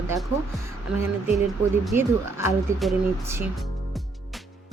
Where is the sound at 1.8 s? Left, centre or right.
Centre.